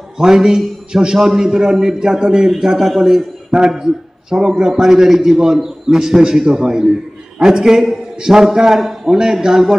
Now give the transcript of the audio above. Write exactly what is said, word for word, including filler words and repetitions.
হয়নি, শোষণ নিপীড়ন নির্যাতনের জাতাকলে তার সমগ্র পারিবারিক জীবন নিষ্পেষিত হয়নি। আজকে সরকার অনেক গালবর।